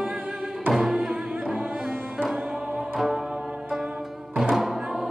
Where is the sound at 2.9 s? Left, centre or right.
Centre.